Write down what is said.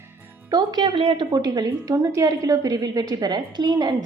Tokyo விளையாட்டுப் போட்டிகளில் 96 kilo பிரிவில் வெற்றி பெற கிளீன் அண்ட்